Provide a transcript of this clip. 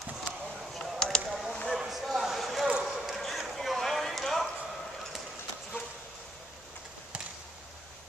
All right, you got one hip side. Let's go. Get it, here you go.